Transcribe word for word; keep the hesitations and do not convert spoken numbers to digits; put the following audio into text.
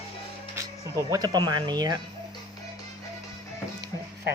ของผมก็จะประมาณนี้นะ แส